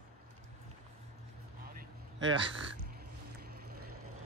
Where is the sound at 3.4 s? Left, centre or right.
Right.